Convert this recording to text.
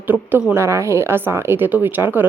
तृप्त होणार आहे असा इथे तो विचार करत.